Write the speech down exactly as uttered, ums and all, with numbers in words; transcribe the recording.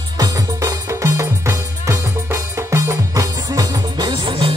Music.